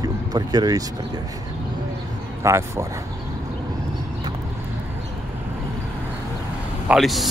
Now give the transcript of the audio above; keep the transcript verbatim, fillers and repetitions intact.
parkiraju ispred, jebi. Ta je fora. Ali.